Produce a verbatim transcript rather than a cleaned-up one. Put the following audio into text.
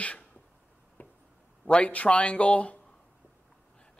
Right triangle.